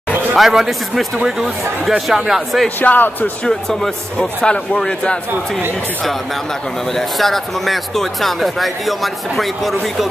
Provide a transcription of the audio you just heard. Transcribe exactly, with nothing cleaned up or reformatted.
Hi everyone, this is Mister Wiggles. You guys shout me out. Say shout out to Stuart Thomas of Talent Warrior Dance fourteen YouTube channel. Uh, man, I'm not gonna remember that. Shout out to my man Stuart Thomas, right? The Almighty Supreme Puerto Rico.